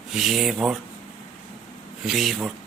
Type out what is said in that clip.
A board, B board.